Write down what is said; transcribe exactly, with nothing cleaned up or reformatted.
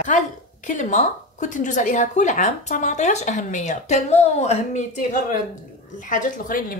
قال كلمة كنت نجوز عليها كل عام بصح ما نعطيهاش أهمية، tellement اهميتي غير الحاجات الآخرين اللي.